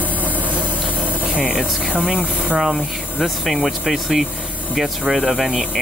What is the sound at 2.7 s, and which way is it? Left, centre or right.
Speech, centre.